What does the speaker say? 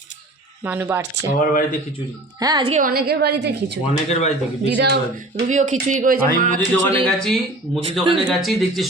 মানু বাড়ছে। সবার বাড়িতে খিচুড়ি। হ্যাঁ, আজকে অনেকের বাড়িতে খিচুড়ি। অনেকের বাড়িতে কি দিদাও বেশিরভাগই। রুবিও খিচুড়ি করেছে, মা আমি মুদি দোকানে খিচুড়ি। গেছি, দেখছি।